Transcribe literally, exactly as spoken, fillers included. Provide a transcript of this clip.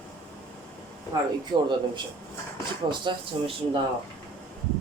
Pardon, iki orada demişim. İki posta çamaşırım daha var.